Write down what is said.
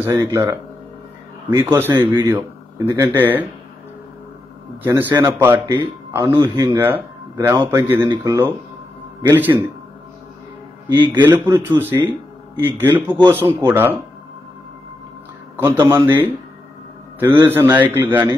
సైనికులారా, మీకోసం ఈ వీడియో. ఎందుకంటే జనసేన పార్టీ అనూహ్యంగా గ్రామ పంచాయతీ ఎన్నికల్లో గెలిచింది. ఈ గెలుపును చూసి, ఈ గెలుపు కోసం కూడా కొంతమంది తెలుగుదేశం నాయకులు కానీ